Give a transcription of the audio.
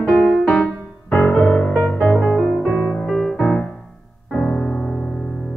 (no speech)